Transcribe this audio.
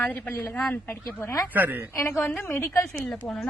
மாதிரி பள்ளியில தான் படிக்க போறேன். சரி. எனக்கு வந்து மெடிக்கல் ஃபீல்ட்ல போகணும்னு.